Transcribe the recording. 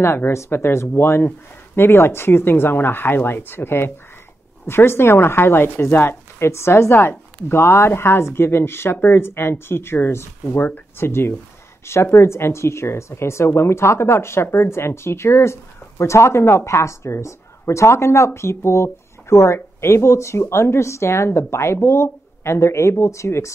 That verse, but there's one, maybe like two things I want to highlight, okay? The first thing I want to highlight is that it says that God has given shepherds and teachers work to do. Shepherds and teachers, okay? So when we talk about shepherds and teachers, we're talking about pastors. We're talking about people who are able to understand the Bible and they're able to